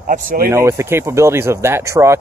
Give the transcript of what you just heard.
Absolutely. You know, with the capabilities of that truck.